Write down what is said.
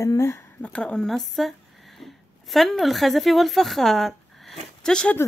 نقرأ النص. فن الخزف والفخار. تشهد.